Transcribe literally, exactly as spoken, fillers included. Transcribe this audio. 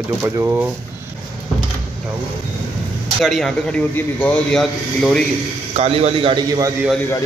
पजो पजो गाड़ी यहाँ पे खड़ी होती है because यार ग्लोरी काली वाली गाड़ी के बाद ये वाली गाड़ी।